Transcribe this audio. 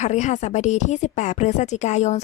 พฤหัสบดีที่ 18 พฤศจิกายน